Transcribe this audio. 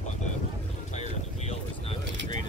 On the tire and the wheel is not the greatest.